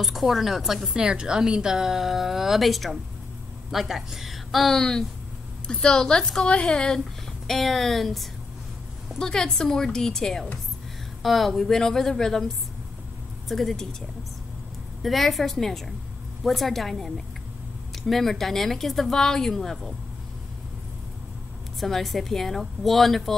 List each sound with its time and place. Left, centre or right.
0.0 s a woman's voice: centre
7.4 s a woman's voice: centre
13.5 s speech: centre
15.0 s speech: centre
21.7 s speech: centre